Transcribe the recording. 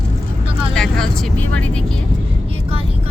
দেখা হচ্ছে বিয়ে বাড়িতে গিয়ে।